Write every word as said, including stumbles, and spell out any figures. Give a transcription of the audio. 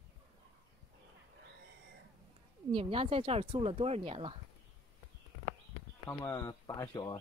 你们家在这儿住了多少年了？他们打小。